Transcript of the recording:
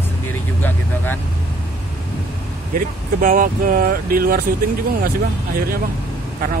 Sendiri juga gitu kan. Jadi kebawa ke di luar syuting juga nggak sih, Bang? Akhirnya, Bang, karena